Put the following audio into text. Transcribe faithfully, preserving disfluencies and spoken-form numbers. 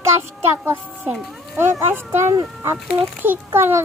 কাজটা করছেন, এই কাজটা আপনি ঠিক করেন।